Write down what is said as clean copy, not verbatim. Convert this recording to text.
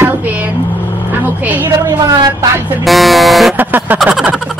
Alvin, I'm okay. Tigilan mo yung mga tae sa bibig mo.